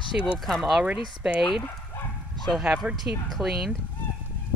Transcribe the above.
She will come already spayed. She'll have her teeth cleaned.